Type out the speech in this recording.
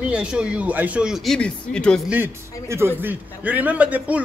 Me, I show you Ibis. It was lit. I mean, it was lit. You remember the pool?